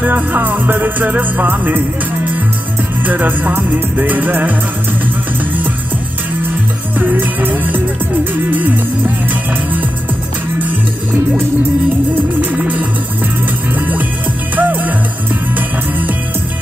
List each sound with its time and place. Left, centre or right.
0.0 s music: right
3.0 s music: right
7.0 s music: right
12.4 s music: right